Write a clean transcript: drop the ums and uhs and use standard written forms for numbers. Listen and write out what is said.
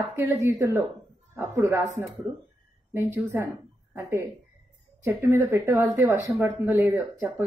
25 ఏళ్ల జీవితంలో అప్పుడు రాసినప్పుడు నేను చూశాను. అంటే చెట్టు మీద పెట్ట వాళ్తే వర్షం పడుతుందో లేదో చెప్ప.